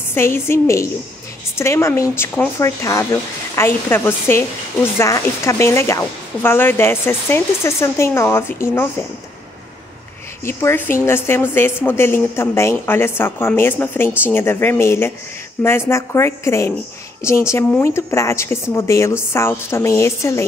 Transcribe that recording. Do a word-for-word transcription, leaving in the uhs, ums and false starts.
Seis e meio. Extremamente confortável aí pra você usar e ficar bem legal. O valor dessa é cento e sessenta e nove reais e noventa centavos. E por fim, nós temos esse modelinho também, olha só, com a mesma frentinha da vermelha, mas na cor creme. Gente, é muito prático esse modelo, o salto também é excelente.